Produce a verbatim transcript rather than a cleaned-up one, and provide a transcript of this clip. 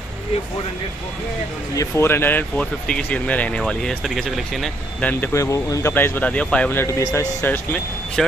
ये four hundred four fifty दोनों। ये four hundred and four fifty की सेल में रहने वाली है। इस तरीके से कलेक्शन है। Then देखो वो उनका प्राइस बता दिया five hundred rupees था शर्ट में। शर्ट।